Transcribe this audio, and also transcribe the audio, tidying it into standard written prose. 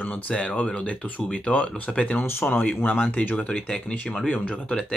Giorno zero, ve l'ho detto subito, lo sapete, non sono un amante dei giocatori tecnici, ma lui è un giocatore tecnico.